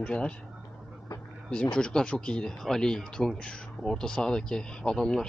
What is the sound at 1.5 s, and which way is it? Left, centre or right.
Speech, centre.